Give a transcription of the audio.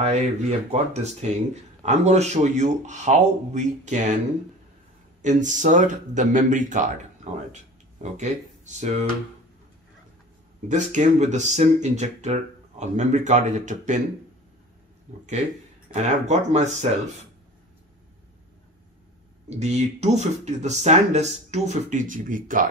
We have got this thing. I'm going to show you how we can insert the memory card. All right. Okay. So this came with the SIM ejector or memory card ejector pin. Okay. And I've got myself the SanDisk 250 GB card.